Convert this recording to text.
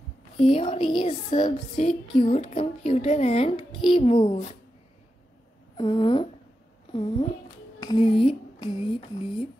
ये और ये सबसे cute computer and keyboard. Delete delete delete.